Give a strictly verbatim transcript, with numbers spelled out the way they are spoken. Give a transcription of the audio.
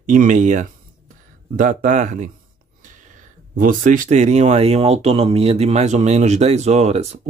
e meia da tarde, vocês teriam aí uma autonomia de mais ou menos dez horas.